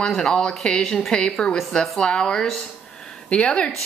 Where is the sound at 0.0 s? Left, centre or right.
Centre.